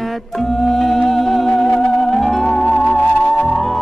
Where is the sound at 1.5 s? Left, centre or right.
Centre.